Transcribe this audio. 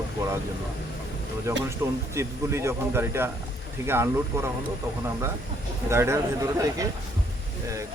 করার জন্য। তো যখন স্টোন চিপসগুলি যখন গাড়িটা থেকে আনলোড করা হলো, তখন আমরা গাড়িটার ভেতরে থেকে।